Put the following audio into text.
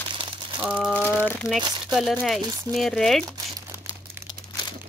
और next colour है इसमें रेड।